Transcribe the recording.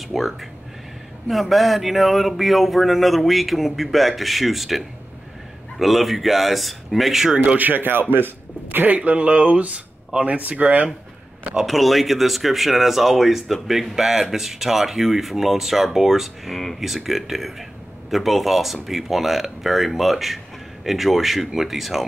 Work. Not bad, you know, it'll be over in another week and we'll be back to Shustin. But I love you guys. Make sure and go check out Miss Caitlin Lowe's on Instagram. I'll put a link in the description, and as always, the big bad Mr. Todd Huey from Lone Star Bores. He's a good dude. They're both awesome people, and I very much enjoy shooting with these homies.